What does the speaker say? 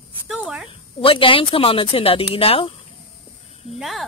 Store. What games come on Nintendo? Do you know? No.